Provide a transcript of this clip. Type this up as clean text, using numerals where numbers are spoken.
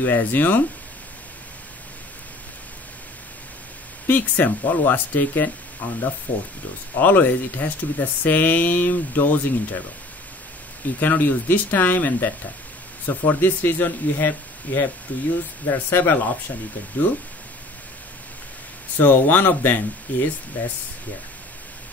You assume peak sample was taken on the fourth dose. Always it has to be the same dosing interval. You cannot use this time and that time. So for this reason you have to use, there are several options you can do. So one of them is this here.